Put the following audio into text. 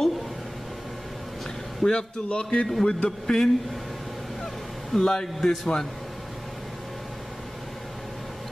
We have to lock it with the pin like this one.